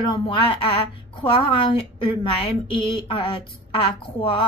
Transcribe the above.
Moi, à croire en eux-mêmes et à croire.